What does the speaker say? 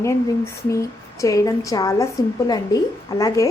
Onion రింగ్స్ని చేయడం చాలా simple అండి. అలాగే.